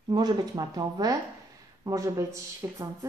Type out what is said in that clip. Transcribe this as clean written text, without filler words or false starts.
Może być matowy, może być świecący.